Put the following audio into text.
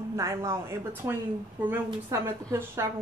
Night long. In between, remember we was talking about the pistol shop and